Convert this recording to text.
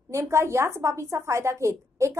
नेमका याच बाबीचा फायदा घेत एका